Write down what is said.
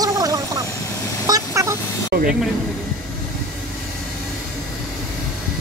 एक मिनट।